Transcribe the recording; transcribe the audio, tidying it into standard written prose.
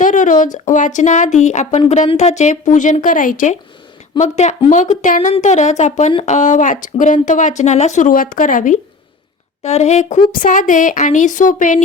दररोज वाचनाआधी आपण ग्रंथाचे पूजन करायचे, मग त्यानंतरच आपण ग्रंथ वाचनाला सुरुवात करावी. तर हे खूप साधे आणि सोपे.